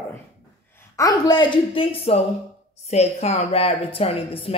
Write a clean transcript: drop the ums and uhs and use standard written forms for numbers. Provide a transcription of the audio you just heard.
I'm glad you think so, said Conrad, returning the smack.